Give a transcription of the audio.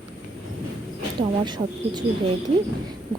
তো আমার সব কিছু রেডি।